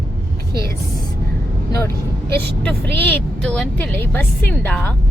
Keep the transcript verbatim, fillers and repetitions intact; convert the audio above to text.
S, ನೋಡಿ ಎಷ್ಟು free ಇತ್ತು ಅಂತಿಲ್ಲ ಈ ಬಸ್ಸಿಂದ.